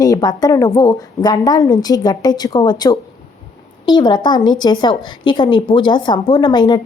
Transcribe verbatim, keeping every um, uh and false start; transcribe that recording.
నీ భర్తను నువ్వు గండాల నుంచి గట్టెచ్చుకోవచ్చు. ఈ వ్రతాన్ని చేశావు, ఇక నీ పూజ సంపూర్ణమైనట్టు.